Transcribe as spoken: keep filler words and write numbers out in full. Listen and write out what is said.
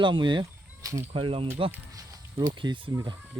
나무예요. 음, 과일나무가 이렇게 있습니다.